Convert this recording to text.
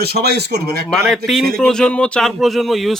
সবাই ইউজ করবেন। মানে 3 প্রজন্ম 4 প্রজন্ম ইউজ।